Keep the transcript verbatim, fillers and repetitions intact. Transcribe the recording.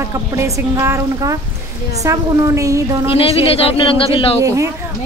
कपड़े, श्रृंगार उनका सब उन्होंने ही दोनों इन्हें भी ले जाओ अपने रंगा बिल्लाओं को। हैं।